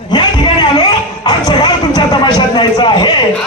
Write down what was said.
या ठिकाणी आलो, आमचं गाव तुमच्या तमाशात न्यायचं आहे.